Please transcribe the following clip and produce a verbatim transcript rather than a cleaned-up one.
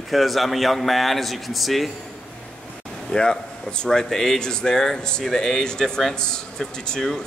Because I'm a young man, as you can see. Yeah, let's write the ages there. You see the age difference, fifty-two.